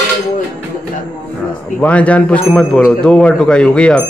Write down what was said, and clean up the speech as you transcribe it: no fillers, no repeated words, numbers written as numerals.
वो वहाँ जान पूछ के मत बोलो, दो बार टुकाई हो गई आप।